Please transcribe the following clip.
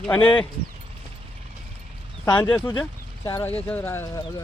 અને સાંજે શું છે? 4 વાગે છે.